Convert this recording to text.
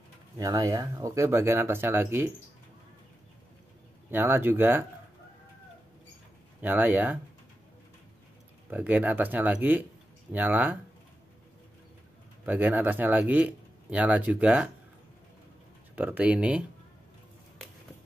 Nyala ya. Oke, bagian atasnya lagi nyala juga. Nyala ya. Bagian atasnya lagi nyala. Bagian atasnya lagi nyala juga. Seperti ini.